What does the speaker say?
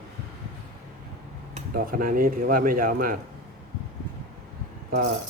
ดอกขนาดนี้ถือว่าไม่ยาวมาก ก็